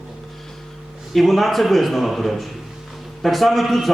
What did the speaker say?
І вона це визнала, до речі. Так само і тут.